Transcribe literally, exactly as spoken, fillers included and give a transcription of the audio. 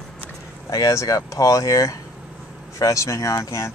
Hi guys, I got Paul here, freshman here on campus.